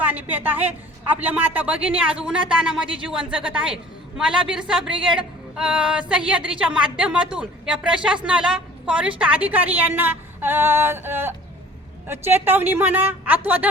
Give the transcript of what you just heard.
पाणी पित आहे. आपल्या माता भगिनी आज उन्हातानामध्ये जीवन जगत आहे. मला बिरसा ब्रिगेड सह्याद्रीच्या माध्यमातून या प्रशासनाला, फॉरेस्ट अधिकारी यांना चेतावणी म्हणा अथवा.